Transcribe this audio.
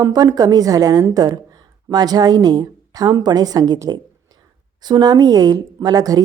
कंपन कमी झाल्यानंतर माझ्या आईने ठामपणे सांगितले, "सुनामी येईल, मला घरी.